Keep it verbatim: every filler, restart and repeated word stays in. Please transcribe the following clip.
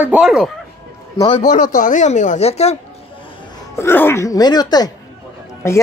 Hay bolo. No hay bolo todavía, amigo. Así es que, mire usted. Y